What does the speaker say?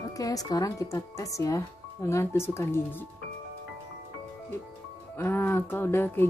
Oke, sekarang kita tes ya dengan tusukan gigi. Nah, kalau udah kayak